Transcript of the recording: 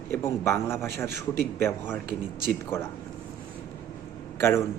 এবং বাংলা ভাষার সঠিক ব্যবহারকে নিশ্চিত করা। কারণ।